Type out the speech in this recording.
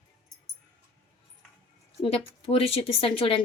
ఇంకా పూరి చూపిస్తాను చూడండి.